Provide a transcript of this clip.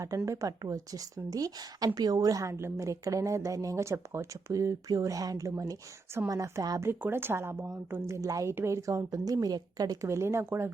Cotton by పట్టు వచ్చేస్తుంది. And pure handloom, మీరు ఎక్కడైనా ధైర్యంగా చెప్పుకోవచ్చు ప్యూర్ హ్యాండ్లూమ్ అని. సో మన ఫ్యాబ్రిక్ కూడా చాలా బాగుంటుంది, లైట్ వెయిట్గా ఉంటుంది. మీరు ఎక్కడికి వెళ్ళినా కూడా.